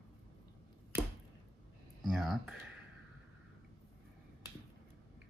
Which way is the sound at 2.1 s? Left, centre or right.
Centre.